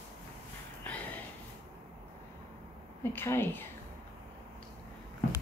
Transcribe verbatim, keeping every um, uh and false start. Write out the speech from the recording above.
Okay.